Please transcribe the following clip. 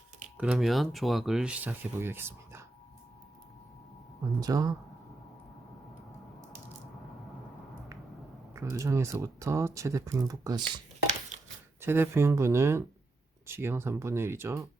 그러면 조각을 시작해 보겠습니다. 먼저 교두정에서부터 최대 평행부까지. 최대 평행부는 직경 3분의 1이죠.